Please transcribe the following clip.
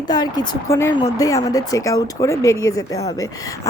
তো আর কিছুক্ষণের মধ্যেই আমাদের চেক আউট করে বেরিয়ে যেতে হবে।